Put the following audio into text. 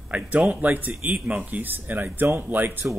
I don't like to eat monkeys, and I don't like to